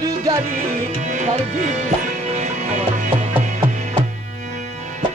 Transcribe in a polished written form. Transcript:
گری کردی.